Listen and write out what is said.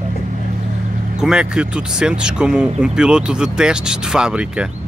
Como é que tu te sentes como um piloto de testes de fábrica?